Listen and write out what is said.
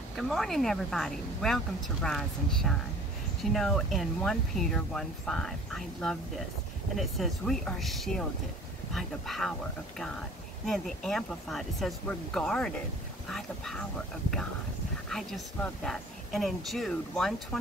Good morning, everybody. Welcome to Rise and Shine. Do you know, in 1 Peter 1:5, I love this. And it says, we are shielded by the power of God. And in the Amplified, it says we're guarded by the power of God. I just love that. And in Jude 1:20.